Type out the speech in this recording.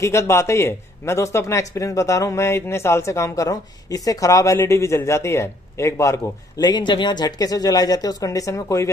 हकीकत बात है ये। मैं दोस्तों अपना एक्सपीरियंस बता रहा हूँ, मैं इतने साल से काम कर रहा हूँ, इससे खराब एलईडी भी जल जाती है एक बार को, लेकिन जब यहाँ झटके से जलाई जाती है उस कंडीशन में कोई भी।